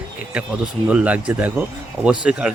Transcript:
কেকটা কত সুন্দর লাগছে দেখো। অবশ্যই কার।